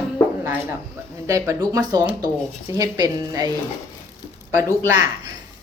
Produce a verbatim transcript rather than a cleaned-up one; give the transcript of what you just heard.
หลายแล้วได้ปลาดุกมาสองตัวสิเฮ็ดเป็นไอ้ ปลาดุกล่า